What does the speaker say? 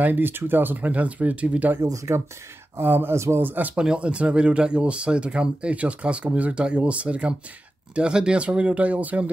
90s, 2000, 2010s, TV.yolasite.com, as well as Espanol Internet Radio.yolasite.com, HSClassicalMusic.yolasite.com, Dance Radio.yolasite.com,